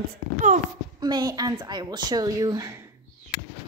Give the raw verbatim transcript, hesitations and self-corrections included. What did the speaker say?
Of May, and I will show you.